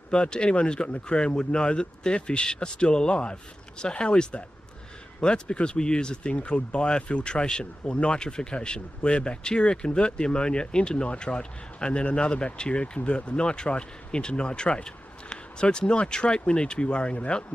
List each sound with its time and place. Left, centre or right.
0.1 s speech: left